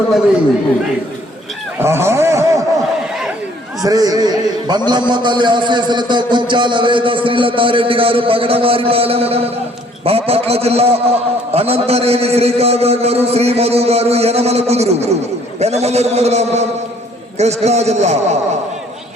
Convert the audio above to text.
ఉన్నవి. ఆహా! శ్రీ బండ్లమ్మ తల్లి ఆశీస్సులతో కుంచాల వేద శ్రీలతారెడ్డి గారు, పగడవారిపాలెం, బాపట్ల జిల్లా, అనంతనేని శ్రీకావ్య గారు, శ్రీ మధు గారు, యనమల కుదురు, పెనమలూరు మండలం, కృష్ణా జిల్లా.